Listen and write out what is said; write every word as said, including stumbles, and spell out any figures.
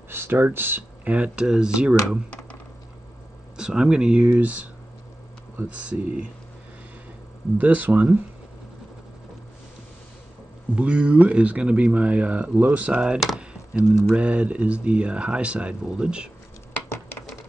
Starts at uh, zero. So I'm gonna use, let's see, this one. Blue is gonna be my uh, low side, and then red is the uh, high side voltage.